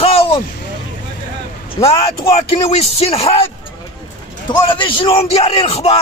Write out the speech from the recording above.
Qawem. Nhar tuɣa kenniw ur yessin ḥedd. Tuɣa ura d ijjen ur awem-d-yarri rexbar.